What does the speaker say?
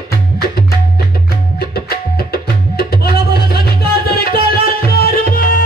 बोला बोला।